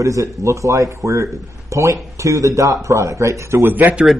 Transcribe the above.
What does it look like? Where point to the dot product, right? So with vector